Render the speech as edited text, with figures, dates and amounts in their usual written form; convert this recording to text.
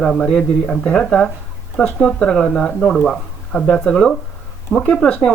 ಮರೆಯದಿರಿ ಅಂತ ಹೇಳ್ತಾ ಪ್ರಶ್ನೋತ್ತರಗಳನ್ನು ನೋಡುವ ಅಭ್ಯಾಸಗಳು. ಮುಖ್ಯ ಪ್ರಶ್ನೆ.